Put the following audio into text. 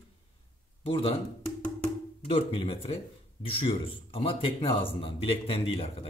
Buradan 4 milimetre düşüyoruz. Ama tekne ağzından, bilekten değil arkadaşlar.